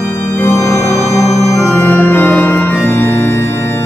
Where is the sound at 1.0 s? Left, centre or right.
Left.